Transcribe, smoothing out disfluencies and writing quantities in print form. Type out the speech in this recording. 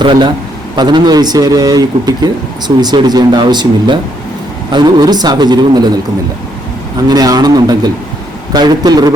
മാത്രമല്ല, 11 വയസ്സുകാരിയായ ഈ കുട്ടിക്ക് സൂയിസൈഡ് ചെയ്യേണ്ട ആവശ്യമില്ല. അതിന് ഒരു സാഹചര്യവും നിലനിൽക്കുന്നില്ല. അങ്ങനെയാണെന്നുണ്ടെങ്കിൽ കഴുത്തിൽ.